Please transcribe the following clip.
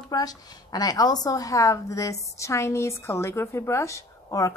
Brush, and I also have this Chinese calligraphy brush or a